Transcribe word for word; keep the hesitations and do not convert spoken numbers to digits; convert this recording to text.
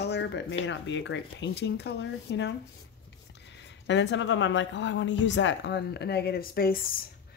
Color, but may not be a great painting color, you know? And then some of them I'm like, oh, I wanna use that on a negative space.